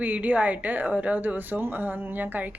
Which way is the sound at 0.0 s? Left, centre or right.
Right.